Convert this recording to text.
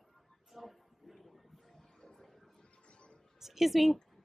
Excuse me.